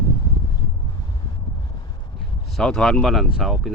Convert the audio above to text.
เสาถอนบ่นั่นเสาเป็น